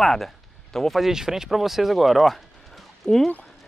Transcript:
Então vou fazer de frente para vocês agora, ó. 1,